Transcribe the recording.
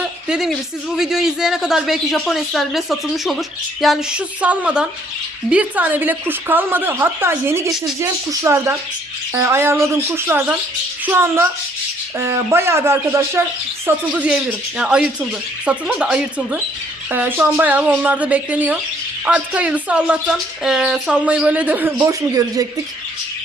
Dediğim gibi siz bu videoyu izleyene kadar belki Japonesler bile satılmış olur. Yani şu salmadan bir tane bile kuş kalmadı. Hatta yeni getireceğim kuşlardan, ayarladığım kuşlardan şu anda bayağı bir arkadaşlar satıldı diyebilirim. Yani ayırtıldı. Satılmadı da ayırtıldı. Şu an bayağı bir onlar da bekleniyor. Artık hayırlısı Allah'tan, salmayı böyle de boş mu görecektik?